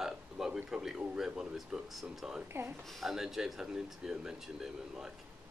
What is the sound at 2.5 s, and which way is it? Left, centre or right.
Speech, right.